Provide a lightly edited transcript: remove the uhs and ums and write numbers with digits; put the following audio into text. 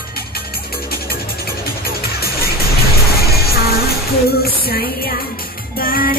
Aku sayang.